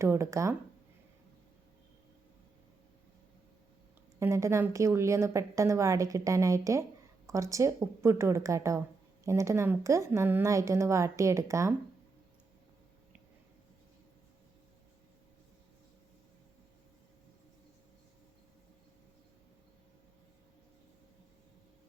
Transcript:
കൊടുക്കാം. എന്നിട്ട് നമുക്ക് ഈ ഉള്ളി ഒന്ന് പെട്ടെന്ന് വാടിക്കിട്ടാനായിട്ട് കുറച്ച് ഉപ്പിട്ട് കൊടുക്കാം കേട്ടോ. എന്നിട്ട് നമുക്ക് നന്നായിട്ടൊന്ന് വാട്ടിയെടുക്കാം.